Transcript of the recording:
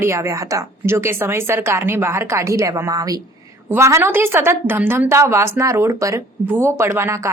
આવ્યા હતા. જો કે સમયસર કારને બહાર કાઢી લેવામાં આવી. વાહનોથી સતત ધમધમતા વાસના રોડ પર ભૂવો પડવાના.